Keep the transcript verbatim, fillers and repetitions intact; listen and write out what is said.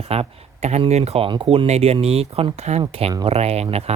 ครับการเงินของคุณในเดือนนี้ค่อนข้างแข็งแรงนะครับ